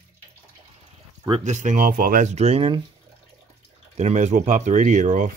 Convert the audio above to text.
Rip this thing off while that's draining. Then I may as well pop the radiator off.